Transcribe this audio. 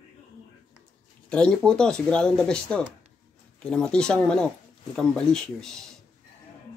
Try nyo po to, siguradong the best to. Kinamatisang manok ni Kambalicious.